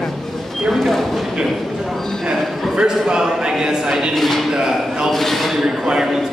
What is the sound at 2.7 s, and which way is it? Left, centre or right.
A man's voice, centre.